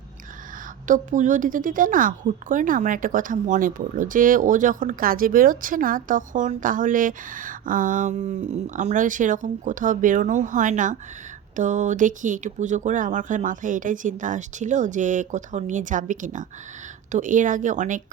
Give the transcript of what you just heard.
তো পুজো দিতে দিতে না হুট করে না আমার একটা কথা মনে পড়লো যে ও যখন কাজে বেরোচ্ছে না তখন তাহলে আমরা সেরকম কোথাও বেরোনোও হয় না। তো দেখি একটু পুজো করে আমার খালি মাথায় এটাই চিন্তা আসছিল যে কোথাও নিয়ে যাবে কি না। তো এর আগে অনেক।